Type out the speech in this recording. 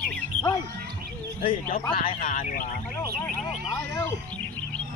เฮ้ย เฮ้ยจ๊อบตายห่าดีกว่า ไปเร็ว